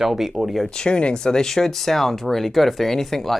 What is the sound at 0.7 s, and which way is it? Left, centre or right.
Speech, left.